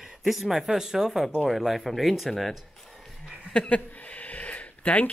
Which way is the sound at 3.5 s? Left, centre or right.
Left.